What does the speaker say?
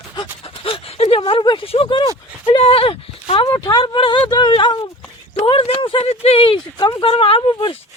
એટલે મારું બેટું શું કરું? એટલે આવો ઠાર પડે તો ઢોર દેવું છે રીતે કમ કરવા આવવું પડશે.